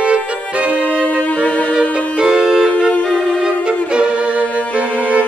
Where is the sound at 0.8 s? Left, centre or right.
Left.